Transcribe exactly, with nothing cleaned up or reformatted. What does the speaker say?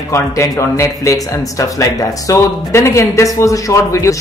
Content on Netflix and stuff like that. So then again, this was a short video.